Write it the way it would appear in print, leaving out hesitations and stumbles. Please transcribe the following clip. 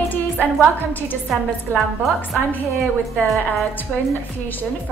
Ladies, and welcome to December's Glam Box. I'm here with the Twinfusion